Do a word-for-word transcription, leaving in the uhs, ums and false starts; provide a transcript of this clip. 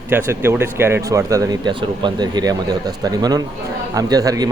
त्याचं तेवढेच कॅरेट्स वाढतात आणि त्याचं रूपांतर हिऱ्यामध्ये होत असतं. आणि म्हणून आमच्यासारखी.